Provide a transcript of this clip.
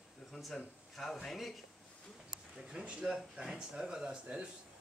Durch unseren Karl Heinig, der Künstler, der Heinz Neubert aus Delft.